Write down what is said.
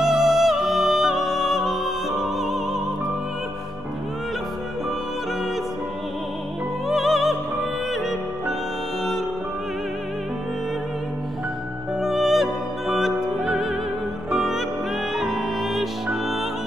De la floraison qui paraît, la nature est belle.